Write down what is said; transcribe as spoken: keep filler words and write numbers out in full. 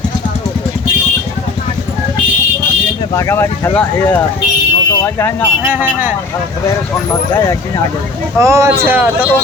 আমি এই যে বাঘাবাড়ি খেলা এ নৌকাবাজি হয় না? হ্যাঁ, হ্যাঁ, হ্যাঁ। খেলা সংবাদ দেয় একদিন আগে। ও আচ্ছা, তো।